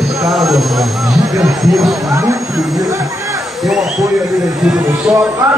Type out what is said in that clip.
Estado gigantesco, muito bonito. Tem o apoio ali da equipe do Sol.